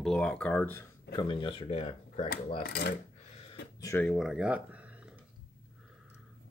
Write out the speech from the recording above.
Blowout cards come in yesterday. I cracked it last night. Show you what I got.